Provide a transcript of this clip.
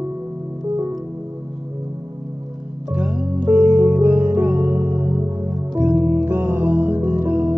Gaurivara Gangadhara.